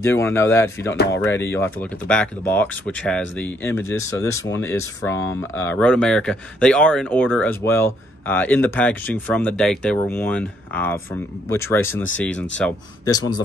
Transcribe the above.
Do want to know that. If you don't know already, you'll have to look at the back of the box, which has the images. So this one is from Road America. They are in order as well, in the packaging from the date they were won, from which race in the season. So this one's the